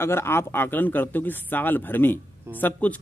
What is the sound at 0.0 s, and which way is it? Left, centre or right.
A man's voice, left.